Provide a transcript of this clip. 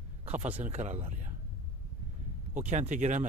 Kafasını kırarlar ya. O kente giremez.